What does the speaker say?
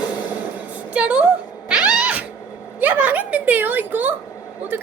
진짜로? 아! 야, 망했는데요, 이거? 어떡?